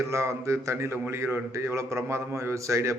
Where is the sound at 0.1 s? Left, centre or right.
Right.